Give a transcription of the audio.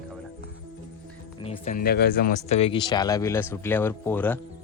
आणि संध्याकाळचं मस्तपैकी शाला बिला सुटल्यावर पोरं.